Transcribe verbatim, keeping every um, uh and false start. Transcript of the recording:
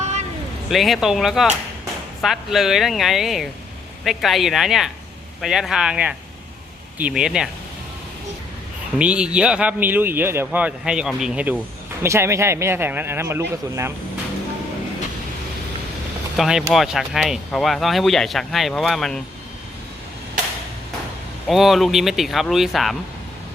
เล็งให้ตรงแล้วก็ ซัดเลยนั่นไง ได้ไกลอยู่นะเนี่ย ระยะทางเนี่ย กี่เมตรเนี่ย มีอีกเยอะครับ มีลูกอีกเยอะ เดี๋ยวพ่อจะให้ออมยิงให้ดู ไม่ใช่ไม่ใช่ไม่ใช่แสงนั้น อันนั้นมันลูกกระสุนน้ำ ต้องให้พ่อชักให้ เพราะว่าต้องให้ผู้ใหญ่ชักให้ เพราะว่ามัน โอ้ลูกนี้ไม่ติดครับ ลูกที่สาม